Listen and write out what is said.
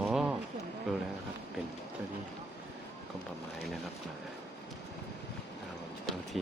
อ๋อรู้แล้วนะครับ เป็นเจ้าที่ กรมป่าไม้นะครับมา เอาเจ้าที่